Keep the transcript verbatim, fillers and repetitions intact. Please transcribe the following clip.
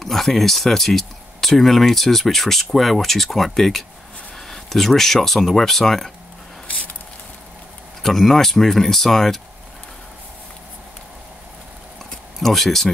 I think it's thirty-two millimeters, which for a square watch is quite big. There's wrist shots on the website. Got a nice movement inside. Obviously it's an